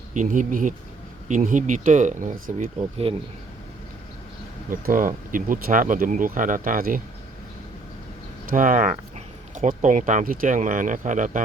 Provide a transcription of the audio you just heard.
Inhibitor นะ switch open แล้วก็ input charge เราเดี๋ยวมาดูค่า Data สิ ถ้าโค้ดตรงตามที่แจ้งมานะ ค่า Data.